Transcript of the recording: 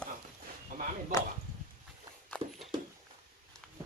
เอามาไม่เห็นบอกอ่ะ